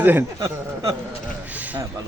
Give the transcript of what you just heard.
হ্যাঁ, ভালো।